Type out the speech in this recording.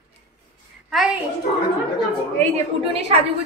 High, এই যে পুটুনি সাজুগুজু।